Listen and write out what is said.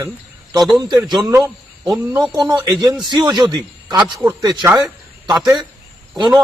তদন্তের জন্য অন্য কোনো এজেন্সিও যদি কাজ করতে চায় তাতে কোনো